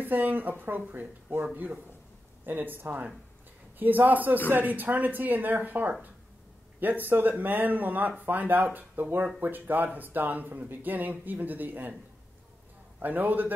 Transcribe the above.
Everything appropriate or beautiful in its time. He has also set eternity in their heart, yet so that man will not find out the work which God has done from the beginning even to the end. I know that